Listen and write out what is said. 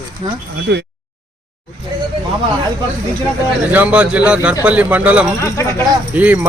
నిజామాబాద్ జిల్లా ధర్పల్లి మండలం ఈ.